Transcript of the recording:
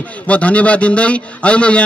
म धन्यवाद दिँदै अहिले यहाँ।